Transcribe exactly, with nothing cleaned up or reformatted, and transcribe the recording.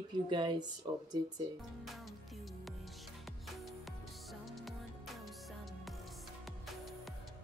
You guys updated. Mouth you wish you were someone else. I miss.